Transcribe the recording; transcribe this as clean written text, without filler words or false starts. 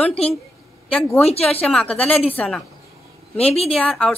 Don't think ते गोंयचे अशें म्हाका जाल्यार दिसना. Maybe they are out.